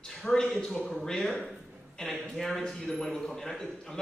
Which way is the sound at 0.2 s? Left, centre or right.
Centre.